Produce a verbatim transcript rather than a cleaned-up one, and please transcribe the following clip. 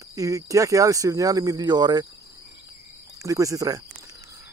Chi è che ha il segnale migliore di questi tre?